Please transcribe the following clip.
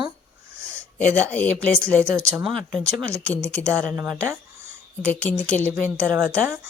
ఏ ప్లేస్లో అయితే వచ్చామో అటు నుంచి మళ్ళీ కిందికి దారి అన్నమాట. ఇంకా కిందికి వెళ్ళిపోయిన తర్వాత.